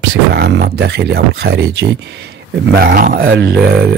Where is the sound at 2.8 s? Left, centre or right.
Right.